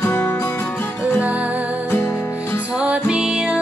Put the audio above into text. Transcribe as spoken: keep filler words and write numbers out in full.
Love taught me.